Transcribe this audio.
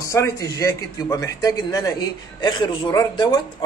قصرت الجاكيت يبقى محتاج ان أنا إيه آخر زرار دوت.